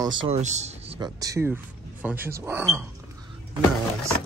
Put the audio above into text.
Allosaurus has got two functions. Wow. Nice.